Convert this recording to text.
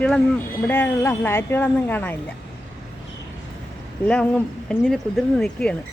ഇവിടെയുള്ള ഫ്ലാറ്റുകളൊന്നും കാണാനില്ല. എല്ലാം അങ്ങ് മഞ്ഞിൽ കുതിർന്ന് നിൽക്കുകയാണ്.